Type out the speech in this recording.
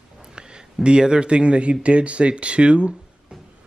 The other thing that he did say too,